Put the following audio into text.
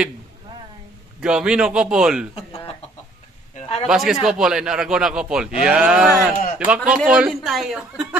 Gamino couple. Vasquez couple and Aragona couple. Yan. Di ba couple? Meron din tayo.